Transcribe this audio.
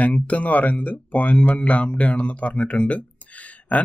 Length എന്ന് പറയുന്നത് 0.1 lambda ആണെന്ന് പറഞ്ഞിട്ടുണ്ട്. ആൻഡ്